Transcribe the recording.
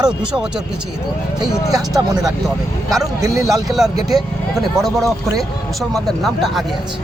আরও 200 বছর পিছিয়ে যেত। সেই ইতিহাসটা মনে রাখতে হবে, কারণ দিল্লি লালকেল্লার গেটে ওখানে বড় বড় অক্ষরে মুসলমানদের নামটা আগে আছে।